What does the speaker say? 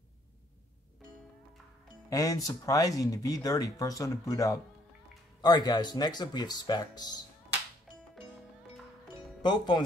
And surprising, the V30 first one to boot up. Alright guys, next up we have specs. Both phones